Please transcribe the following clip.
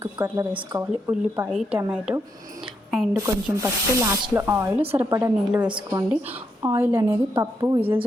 కుక్కర్లో వేసుకోవాలి. ఉల్లిపాయ, టమాటో అండ్ కొంచెం పసుపు, లాస్ట్లో ఆయిల్, సరిపడా నీళ్ళు వేసుకోండి. ఆయిల్ అనేది పప్పు విజిల్స్.